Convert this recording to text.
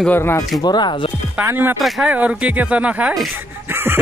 गरेर नाच्नु पर्यो आज। पानी मात्र खाए, अरू के के त नखाए।